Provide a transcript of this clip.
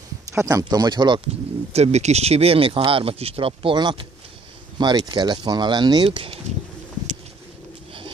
Hát nem tudom, hogy hol a többi kis csibém, még ha hármat is trappolnak, már itt kellett volna lenniük.